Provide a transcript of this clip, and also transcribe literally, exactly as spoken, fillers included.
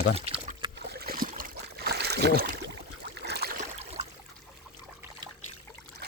ก่อน โอ้